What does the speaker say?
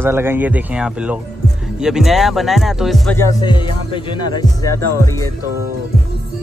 लगाएं। ये देखें यहाँ पे लोग, ये अभी नया बना है ना, तो इस वजह से यहाँ पे जो है ना रश ज़्यादा हो रही है। तो।